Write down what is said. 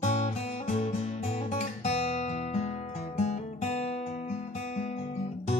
(no speech)